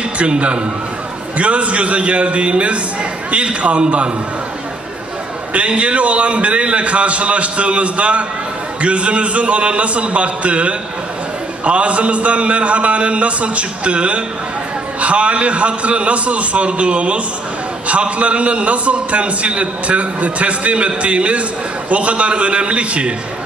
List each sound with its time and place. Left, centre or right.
0.2 s a man's voice: right
5.5 s a man's voice: right